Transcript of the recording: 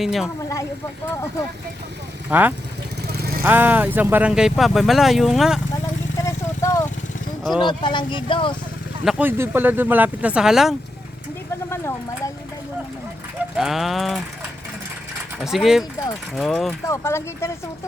Ninyo? Malayo pa po. Ha? Ah, isang barangay pa. Bay, malayo nga. Palanggi Tres Uto. Susunod, Palanggi Dos. Naku, hindi pala doon malapit na sa Halang. Hindi pa naman oh, malayo-layo naman. Ah. O, sige. Palanggi Dos. Oo. Ito, Palanggi Tres Uto.